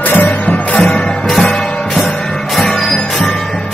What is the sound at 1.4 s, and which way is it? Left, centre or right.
Music, centre.